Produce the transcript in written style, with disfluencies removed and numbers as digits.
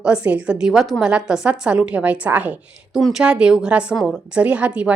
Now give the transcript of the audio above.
असेल तर दिवा तुम्हाला तसाच चालू ठेवायचा आहे. तुमच्या देवघरासमोर जरी हा दिवा